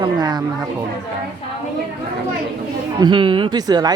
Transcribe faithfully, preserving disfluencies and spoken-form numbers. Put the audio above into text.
งามๆนะครับผม อือหือพี่เสือไล